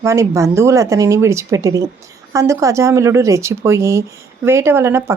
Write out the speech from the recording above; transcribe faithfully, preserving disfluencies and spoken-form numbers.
వాని బంధువులు అతనిని విడిచిపెట్టిరి. అందుకు అజామిళుడు రెచ్చిపోయి వేట వలన.